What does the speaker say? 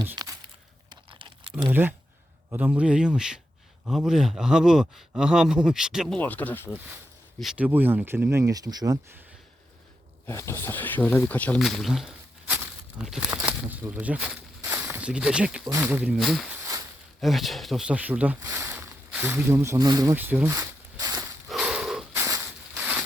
Böyle. Adam buraya yığmış. Aha buraya. Aha bu. Aha bu. İşte bu arkadaşlar. İşte bu yani. Kendimden geçtim şu an. Evet dostlar. Şöyle bir kaçalım biz buradan. Artık nasıl olacak? Nasıl gidecek? Onu da bilmiyorum. Evet dostlar, şurada bu videomu sonlandırmak istiyorum.